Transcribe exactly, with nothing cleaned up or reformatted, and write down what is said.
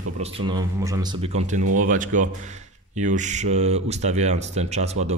Po prostu no, możemy sobie kontynuować go już ustawiając ten czas ładowania.